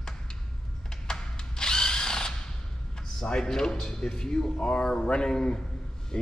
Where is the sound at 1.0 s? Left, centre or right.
Centre.